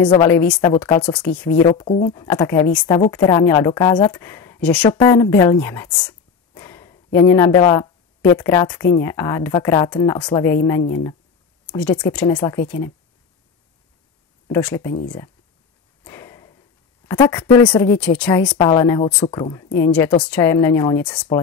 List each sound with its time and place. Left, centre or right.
0.2 s speech: centre
1.7 s speech: left
2.1 s speech: centre
11.7 s speech: centre
14.5 s speech: centre
16.0 s a sound: centre
18.5 s speech: centre